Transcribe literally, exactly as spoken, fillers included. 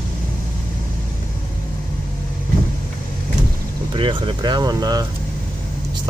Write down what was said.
Мы приехали прямо на